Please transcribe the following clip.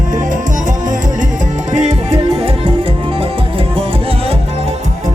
มาคนมือดีพี่บ่เพียงแต่พันมันมาใจของนะ